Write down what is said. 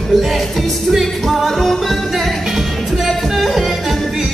Leg die strik maar om mijn nek, trek me heen en weer.